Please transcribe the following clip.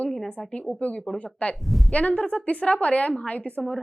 घेण्यासाठी उपयोगी पडू शकतात. यानंतरचा तिसरा पर्याय महायुतीसमोर.